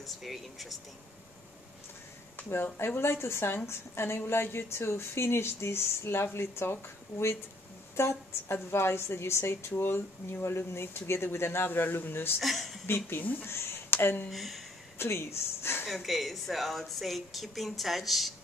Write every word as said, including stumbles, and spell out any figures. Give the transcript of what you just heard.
Was very interesting. Well, I would like to thank, and I would like you to finish this lovely talk with that advice that you say to all new alumni together with another alumnus, Bipin. And please. Okay, so I would say keep in touch.